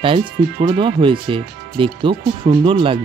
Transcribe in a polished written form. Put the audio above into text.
Tiles fit করে দেওয়া হয়েছে, দেখতেও খুব সুন্দর লাগছে।